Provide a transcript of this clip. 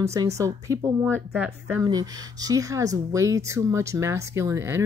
I'm saying? So people want that feminine. She has way too much masculine energy.